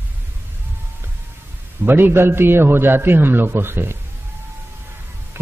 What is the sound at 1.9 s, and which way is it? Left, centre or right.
A man's voice, right.